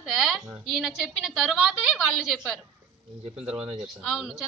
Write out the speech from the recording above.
Sir, ఈయన చెప్పిన తర్వాతే వాళ్ళు చెప్పారు. నేను చెప్పిన తర్వాతనే చెప్పాను. అవును.